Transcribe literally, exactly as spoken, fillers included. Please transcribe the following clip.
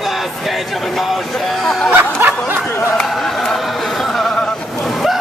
Stage of emotion!